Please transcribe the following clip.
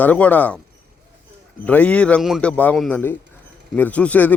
ధర కూడా డ్రై రంగు ఉంటే బాగుందండి. మీరు చూసేది.